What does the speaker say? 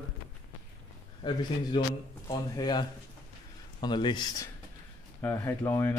Everything's done on here, on the list, headliner.